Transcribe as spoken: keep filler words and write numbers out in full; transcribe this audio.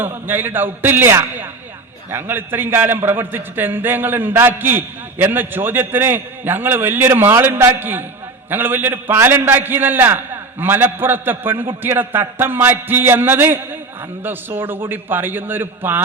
ഞാൻ അതിൽ ഡൗട്ടില്ല. ഞങ്ങൾ ഇത്രയും കാലം പ്രവർത്തിച്ചിട്ട് എന്തെങ്കിലും ഉണ്ടാക്കി എന്ന ചോദ്യത്തിന് ഞങ്ങൾ വലിയൊരു മാളുണ്ടാക്കി, ഞങ്ങൾ വലിയൊരു പാലുണ്ടാക്കി എന്നല്ല, മലപ്പുറത്തെ പെൺകുട്ടിയുടെ തട്ടം മാറ്റി എന്നത് അന്തസ്സോടുകൂടി പറയുന്ന ഒരു പാ.